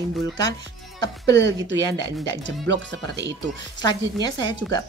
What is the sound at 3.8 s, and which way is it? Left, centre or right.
A woman's voice, centre.